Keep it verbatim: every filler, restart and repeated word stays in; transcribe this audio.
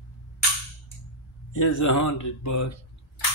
Here's a haunted bus.